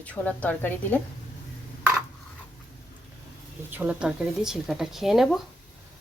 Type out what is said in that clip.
ছোলার তরকারি দিলেন, এই ছোলার তরকারি দিয়ে ছিলকাটা খেয়ে নেব।